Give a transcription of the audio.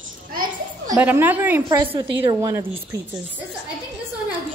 But I'm not very impressed with either one of these pizzas. I think this one has